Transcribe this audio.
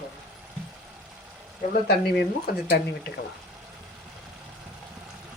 எவ்வளோ தண்ணி வேணுமோ கொஞ்சம் தண்ணி விட்டுக்கலாம்.